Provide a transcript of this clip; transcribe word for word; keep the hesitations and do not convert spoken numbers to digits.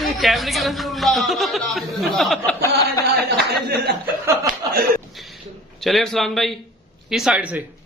कैमरे की तरफ। चलिए अरसलान भाई, इस साइड से।